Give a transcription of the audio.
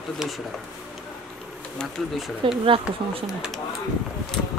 মাত্র 200 টাকা, মাত্র 200 টাকা। রাখো, সমস্যা নেই।